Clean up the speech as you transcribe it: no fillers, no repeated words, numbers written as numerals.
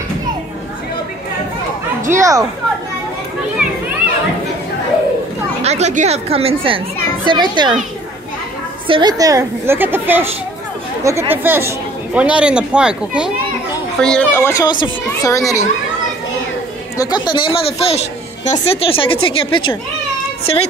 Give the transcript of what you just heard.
Gio. Act like you have common sense. Sit right there. Sit right there. Look at the fish. Look at the fish. We're not in the park, okay? For you, watch out, Serenity. Look up the name of the fish. Now sit there so I can take you a picture. Sit right